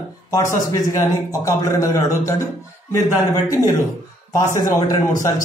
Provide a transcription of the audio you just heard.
Parts of speech కానీ vocabulary మీద కానీ అడుగుతాడు. మీరు దాన్ని బట్టి మీరు పాసేజ్ 1, 2, 3 సార్లు.